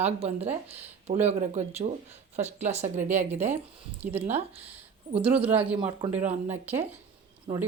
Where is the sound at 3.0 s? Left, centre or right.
Centre.